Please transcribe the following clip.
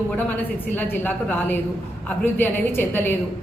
కూడా మన సిరిసిల్ల జిల్లాకు రాలేదు, అభివృద్ధి అనేది చెందలేదు.